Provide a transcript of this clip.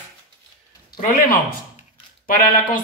Problema 11. Para la